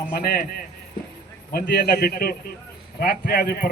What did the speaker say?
ಮನೆ ಮಂದಿಯೆಲ್ಲ ಬಿಟ್ಟು ರಾತ್ರಿ ಆದ್ರೂ.